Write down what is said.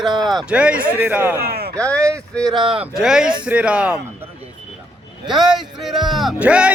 Jai Sriram. Jai Sriram. Jai Sriram. Jai Sriram. Jai.